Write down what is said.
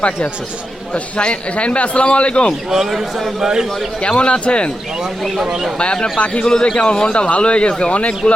পাখি আছে। তো শাহিন ভাই, আসসালামু আলাইকুম। ওয়ালাইকুম সালাম ভাই। কেমন আছেন? আলহামদুলিল্লাহ ভালো। ভাই, আপনার পাখিগুলো দেখে আমার মনটা ভালো হয়ে গেছে। অনেকগুলো।